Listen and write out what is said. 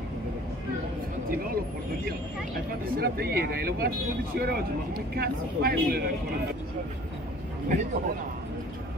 Infatti no, lo porto via. Hai fatto serata ieri, hai lavorato 12 ore oggi, ma come cazzo fai a volere ancora andare?